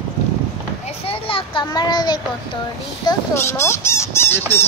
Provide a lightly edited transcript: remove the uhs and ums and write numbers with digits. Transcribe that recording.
¿Esa es la cámara de cotorritos o no? Este es